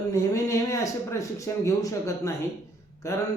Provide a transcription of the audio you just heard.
नेहमी नेहमी असे प्रशिक्षण घेऊ शकत नाही, कारण.